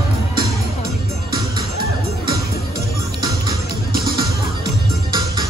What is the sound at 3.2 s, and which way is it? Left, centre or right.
Music, centre.